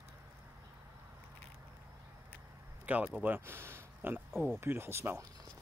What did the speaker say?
Garlic bulb there. And oh, beautiful smell.